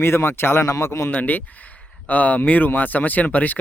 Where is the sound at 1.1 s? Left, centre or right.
Left.